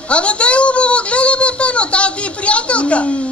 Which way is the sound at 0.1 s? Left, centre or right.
Left.